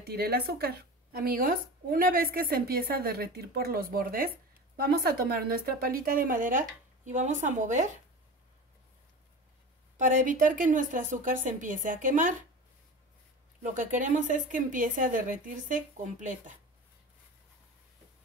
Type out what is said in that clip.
El azúcar. Amigos, una vez que se empieza a derretir por los bordes, vamos a tomar nuestra palita de madera y vamos a mover para evitar que nuestro azúcar se empiece a quemar. Lo que queremos es que empiece a derretirse completa.